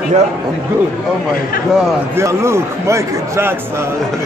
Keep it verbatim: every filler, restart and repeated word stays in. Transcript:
Yeah, I'm good. Oh my God. Yeah, look, Michael Jackson.